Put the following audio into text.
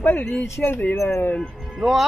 本地千岁人。